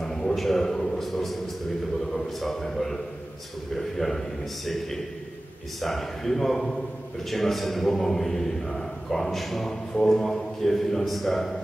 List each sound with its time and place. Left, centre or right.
0.0 s a sound: centre
2.1 s a man's voice: centre
5.8 s speech: centre